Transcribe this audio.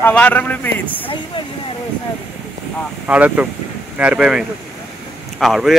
Water beach അവിടെ എത്തും നേരെ പോയി. അവിടെ പോയി.